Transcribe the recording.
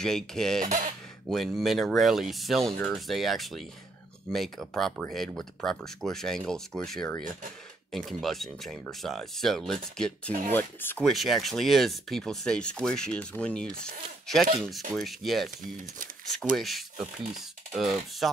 Jake head, when Minarelli cylinders, they actually make a proper head with the proper squish angle, squish area, and combustion chamber size. So let's get to what squish actually is. People say squish is when you checking squish. Yes, you squish a piece of